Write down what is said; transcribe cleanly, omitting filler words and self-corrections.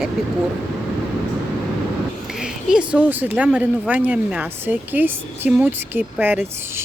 Епікур. І соуси для маринування м'яса. Якийсь тімуцький перець.